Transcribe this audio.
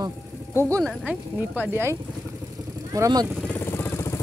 Kugon ay nipa di ay. Mura mag.